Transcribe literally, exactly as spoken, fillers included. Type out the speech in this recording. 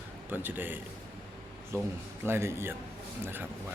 เพิ่นจะได้ ลงรายละเอียดนะครับว่า